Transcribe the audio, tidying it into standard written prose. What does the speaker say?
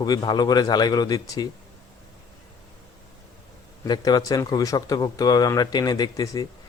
খুবই ভালো করে ঝালাইগুলো দিচ্ছি। দেখতে পাচ্ছেন খুবই শক্তপোক্তভাবে আমরা টেনে দেখতেছি।